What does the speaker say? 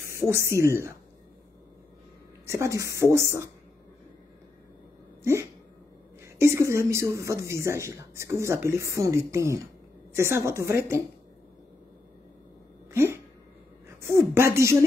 Faux cils. C'est pas du faux ça. Hein? Et ce que vous avez mis sur votre visage là, ce que vous appelez fond de teint, c'est ça votre vrai teint? Hein? Vous badigeonnez.